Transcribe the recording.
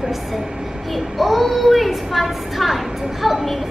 Person. He always finds time to help me with